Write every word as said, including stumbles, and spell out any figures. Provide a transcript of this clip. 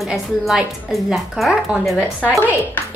As light lacquer on their website. Okay.